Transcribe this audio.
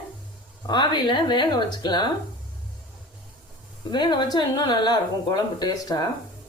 ஆவியில் வேக வச்சுக்கலாம். வேக வச்சா இன்னும் நல்லாயிருக்கும் குழம்பு டேஸ்ட்டாக.